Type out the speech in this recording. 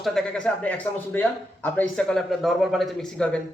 দেখা গেছে আপনি এক চামচ দিয়ে আপনার ইচ্ছা করলে আপনার নর্মাল পানিতে মিক্সিং করবেন।